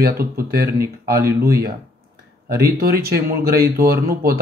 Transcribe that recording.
Atotputernic, Aliluia! Ritorii cei mult grăitori nu pot.